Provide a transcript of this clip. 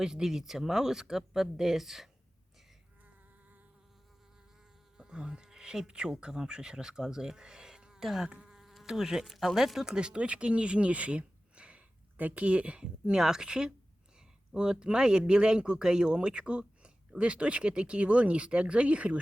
Ось дивіться, Маус Кападес. Вон, ще й пчолка вам щось розказує. Так, дуже, але тут листочки ніжніші, такі м'якші. От, має біленьку кайомочку. Листочки такі волністі, як завіхрюшки.